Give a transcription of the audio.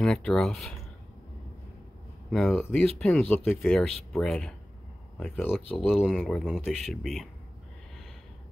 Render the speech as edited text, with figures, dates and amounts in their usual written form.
Connector off. Now these pins look like they are spread. Like that looks a little more than what they should be.